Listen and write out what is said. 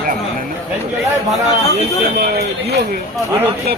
ગયો.